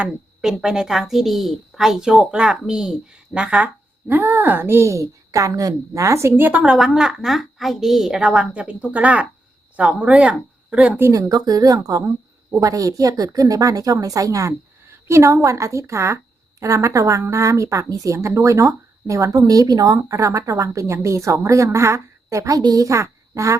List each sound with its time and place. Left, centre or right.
0.4 s a woman's voice: centre
4.1 s a woman's voice: right
6.4 s a woman's voice: centre
6.7 s a woman's voice: centre
11.1 s a woman's voice: right
14.8 s a sound: right
15.4 s a woman's voice: right
20.1 s a woman's voice: right